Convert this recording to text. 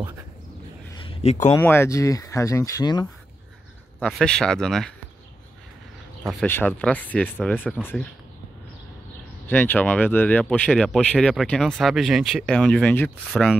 E como é de argentino, tá fechado, né? Tá fechado pra sexta, vê se eu consigo. Gente, ó, uma verdadeira pocheria. Pocheria, pra quem não sabe, gente, é onde vende frango.